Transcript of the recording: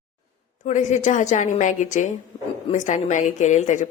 थोडेसे चहाचे आणि मॅगीचे, मिस्टरांनी मॅगी केलेले त्याचे.